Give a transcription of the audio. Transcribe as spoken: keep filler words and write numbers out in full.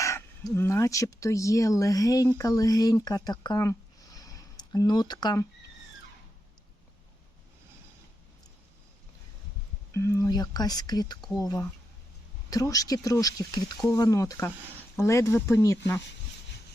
Начебто є легенька-легенька така нотка, ну, якась квіткова. Трошки-трошки квіткова нотка, ледве помітна.